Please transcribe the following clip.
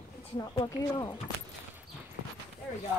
It's not lucky at all. There we go.